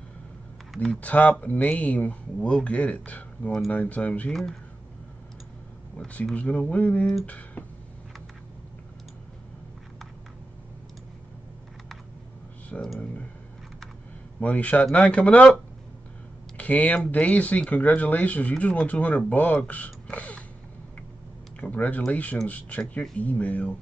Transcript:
The top name will get it. Going 9 times here. Let's see who's going to win it. 7. Money shot 9 coming up. Cam Daisy, congratulations. You just won $200. Congratulations. Check your email.